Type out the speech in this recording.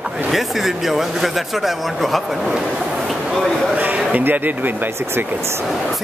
I guess is India won because that's what I want to happen. India did win by 6 wickets.